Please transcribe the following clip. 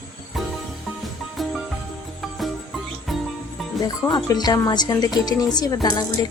দেখো আপেলটা মাঝখান থেকে কেটে নিয়েছি, এবার দানাগুলো।